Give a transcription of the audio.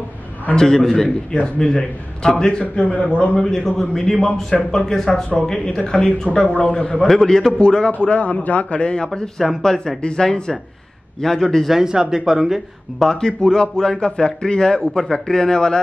चीज़ें मिल जाएंगी। यस, मिल जाएगी। आप देख सकते हो मेरा गोडाउन में भी देखोगे मिनिमम सैंपल के साथ स्टॉक है। ये तो खाली एक छोटा गोडाउन है अपने पास। बिल्कुल, ये तो पूरा का पूरा हम जहाँ खड़े हैं यहाँ पर सिर्फ सैंपल्स हैं, डिज़ाइंस हैं। यहाँ जो डिज़ाइन आप देख पा रहे होंगे, बाकी पूरा पूरा इनका फैक्ट्री है, ऊपर फैक्ट्री रहने वाला है।